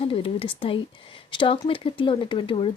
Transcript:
విరివిరిస్తాయి. Stock మార్కెట్లో ఉన్నటువంటి